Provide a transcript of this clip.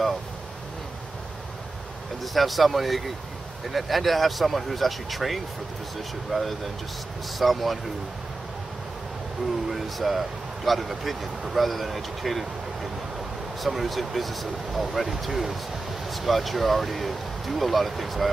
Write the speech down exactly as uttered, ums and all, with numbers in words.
Mm. And just have someone, and, and to have someone who's actually trained for the position rather than just someone who who is uh, got an opinion, but rather than an educated opinion, and someone who's in business already too. Is Scott, you already do a lot of things that I